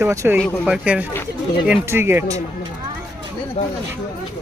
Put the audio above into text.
দেখতে পাচ্ছ এই ইকো পার্কের এন্ট্রি গেট।